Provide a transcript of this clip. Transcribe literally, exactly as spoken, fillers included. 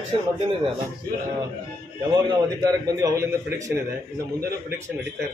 ಮೊದಲಿಂದ ಇದೆ ಅಲ್ಲ, ಆ, ಯಾವಾಗ ನಾವು ಅಧಿಕಾರಕ್ಕೆ ಬಂದ್ವಿ ಅವಾಗಲಿಂದ ಪ್ರಿಡಿಕ್ಷನ್ ಇದೆ. ಇನ್ನು ಮುಂದೆನೂ ಪ್ರಿಡಿಕ್ಷನ್ ನಡೀತಾ ಇರ್ತದೆ.